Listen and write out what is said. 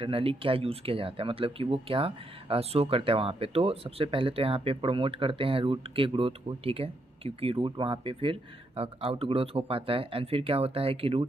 Internally क्या use किया जाता है, मतलब कि वो क्या शो करता है वहाँ पे। तो सबसे पहले तो यहाँ पे प्रमोट करते हैं रूट के ग्रोथ को, ठीक है, क्योंकि रूट वहाँ पे फिर आउट ग्रोथ हो पाता है। एंड फिर क्या होता है कि रूट।